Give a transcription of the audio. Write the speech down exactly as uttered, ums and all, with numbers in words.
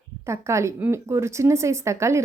தக்காளி ஒரு சின்ன சைஸ் தக்காளி.